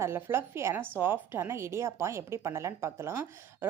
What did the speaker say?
நல்ல ஃப்ளஃபியான சாஃப்டான இடியாப்பம் எப்படி பண்ணலான்னு பார்க்கலாம்.